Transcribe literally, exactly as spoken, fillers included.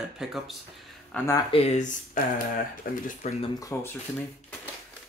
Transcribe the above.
Pickups, and that is, uh, let me just bring them closer to me.